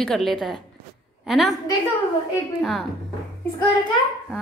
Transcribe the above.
कर लेता है, है ना? देखो बाबा, एक मिनट। हाँ। इसको रखा है?